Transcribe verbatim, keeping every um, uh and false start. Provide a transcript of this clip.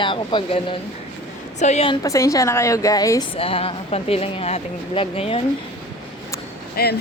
Ako pag ganun. So yun, pasensya na kayo guys. Ah, konti lang yung ating vlog ngayon. Ayan.